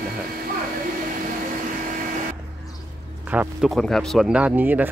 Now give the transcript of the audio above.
นะฮะ ครับทุกคนครับส่วนด้านนี้นะ